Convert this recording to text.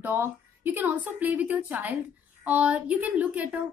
Dog. You can also play with your child, or you can look at a